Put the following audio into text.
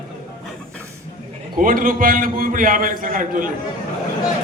కోటి రూపాయల భూమి ఇప్పుడు 50 లక్షలు కట్టలేదు.